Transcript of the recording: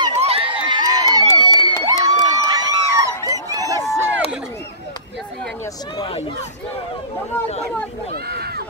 За шею, если я не ошибаюсь. Да, или нет?